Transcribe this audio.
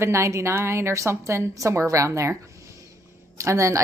$7.99 or something, somewhere around there. And then I